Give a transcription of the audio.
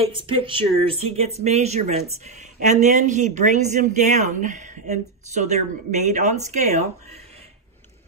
Takes pictures, he gets measurements, and then he brings them down, and so they're made on scale.